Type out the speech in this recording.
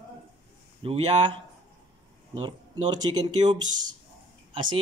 Luya, Knorr chicken cubes, asin.